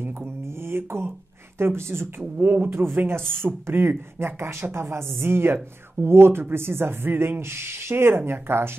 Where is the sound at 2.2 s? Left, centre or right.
Right.